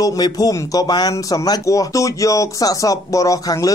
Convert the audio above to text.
លោកមេភូមិក៏បានសម្រេចគោះទូចយកសាកសពបុរសខាងលើ។